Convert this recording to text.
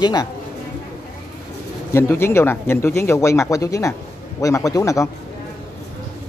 Chiến nè. Nhìn chú Chiến vô nè, nhìn chú Chiến vô, quay mặt qua chú Chiến nè. Quay mặt qua chú nè con.